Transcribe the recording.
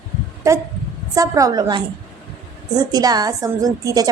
टचचा problem आहे. तसं तिला समजून ती त्याच्या.